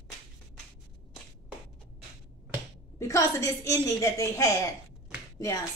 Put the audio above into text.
Because of this ending that they had. Yeah.